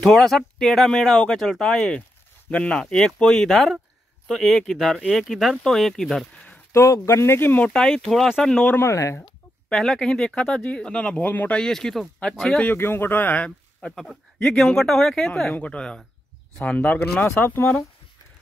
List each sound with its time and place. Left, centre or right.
0.0 s speech: centre
2.5 s speech: centre
5.6 s speech: centre
6.7 s speech: left
7.7 s speech: centre
8.7 s speech: left
9.7 s speech: centre
11.2 s speech: left
11.5 s speech: centre
12.7 s speech: left
13.9 s speech: centre
15.5 s speech: left